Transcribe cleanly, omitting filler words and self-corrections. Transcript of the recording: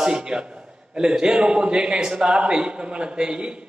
ગયા હતા. એટલે જે લોકો જે કંઈ સલાહ આપે એ પ્રમાણે તે.